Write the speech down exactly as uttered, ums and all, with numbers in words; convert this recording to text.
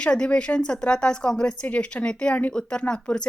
अधिवेशन सत्रात आज काँग्रेसचे ज्येष्ठ नेते आणि उत्तर नागपूरचे.